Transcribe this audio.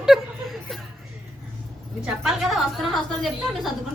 మీరు చెప్పాలి కదా, వస్తున్నాను వస్తున్నాను చెప్తే మేము సర్దుకుంటాం.